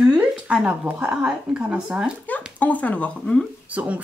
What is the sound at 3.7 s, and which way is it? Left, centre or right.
Speech, centre.